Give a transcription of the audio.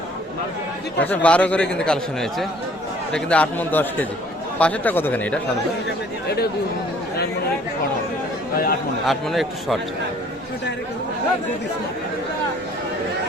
আচ্ছা, 12 করে কিন্তু কালেকশন হয়েছে। এটা কিন্তু 8 মণ 10 কেজি। পাশেরটা কতখানি এটা সাধারণত? এটা 8 মণের একটু শর্ট হবে, প্রায় 8 মণ। 8 মণের একটু শর্ট।